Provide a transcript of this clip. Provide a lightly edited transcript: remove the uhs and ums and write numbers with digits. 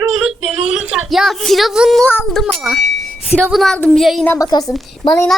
Unut beni unut. Ya Firavun'u aldım ama. Firavun'u aldım, yayına bakarsın. Bana inan.